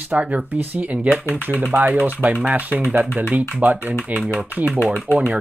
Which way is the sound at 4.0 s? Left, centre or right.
Right.